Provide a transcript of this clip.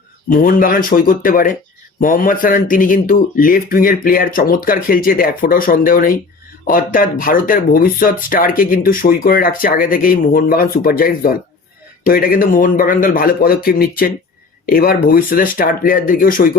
মোহনবাগান সই করতে পারে। মোহাম্মদ সানান তিনি কিন্তু লেফট উইংয়ের প্লেয়ার, চমৎকার খেলছে, এতে এক ফোঁটাও সন্দেহ নেই। অর্থাৎ ভারতের ভবিষ্যৎ স্টারকে কিন্তু সই করে রাখছে আগে থেকেই মোহনবাগান সুপার জায়ান্টস দল। তো এটা কিন্তু মোহনবাগান দল ভালো পদক্ষেপ নিচ্ছেন। এবার ভবিষ্যতের স্টার প্লেয়ারদেরকেও সই।